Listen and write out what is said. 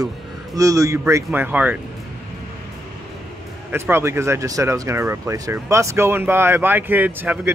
Lulu, you break my heart. It's probably because I just said I was going to replace her. Bus going by. Bye, kids. Have a good